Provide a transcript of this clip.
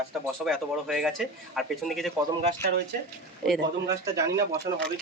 গাছটা বসাবো, এত বড় হয়ে গেছে। আর পেছন দিকে যে কদম গাছটা রয়েছে, ওই কদম গাছটা জানি না বসানো হবে।